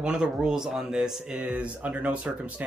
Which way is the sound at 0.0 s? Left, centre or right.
Centre.